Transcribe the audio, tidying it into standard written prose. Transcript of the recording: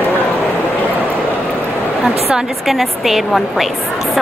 So I'm just gonna stay in one place. So